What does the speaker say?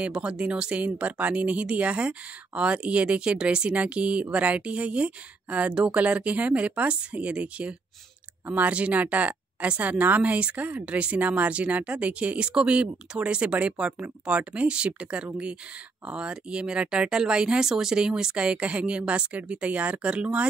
बहुत दिनों से इन पर पानी नहीं दिया है। और ये देखिए ड्रेसिना की वैरायटी है, ये दो कलर के हैं मेरे पास। ये देखिए मार्जिनाटा ऐसा नाम है इसका, ड्रेसिना मार्जिनाटा। देखिए इसको भी थोड़े से बड़े पॉट में शिफ्ट करूँगी। और ये मेरा टर्टल वाइन है, सोच रही हूँ इसका एक हैंगिंग बास्केट भी तैयार कर लूँ आज।